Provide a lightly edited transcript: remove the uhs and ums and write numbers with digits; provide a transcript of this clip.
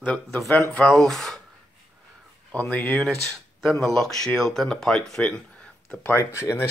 The vent valve on the unit, then the Lockshield, then the pipe fitting. The pipe in this